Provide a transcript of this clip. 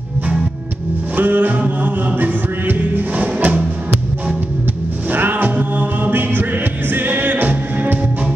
But I wanna be free. I don't wanna be crazy.